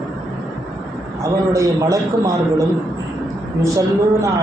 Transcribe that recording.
அவனுடைய மலக்குமார்களும் யுஸல்லூன.